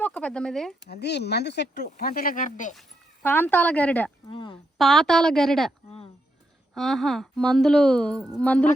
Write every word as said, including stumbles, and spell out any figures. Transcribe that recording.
మొక్క పెద్దమ్మ ఇది? అది మందు చెట్టు, పంతల గర్డే. పాంతాల గరిడ, పాతాల గరిడ. ఆహా, మందులు మందులు.